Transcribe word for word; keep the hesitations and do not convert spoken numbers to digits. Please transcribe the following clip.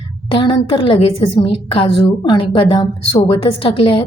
त्यानंतर लगेचच मी काजू आणि बदाम सोबतच टाकले आहेत.